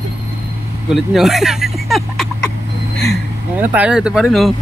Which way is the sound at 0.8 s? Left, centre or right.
Centre.